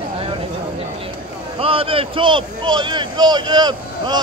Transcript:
Han er topp på ryggragen!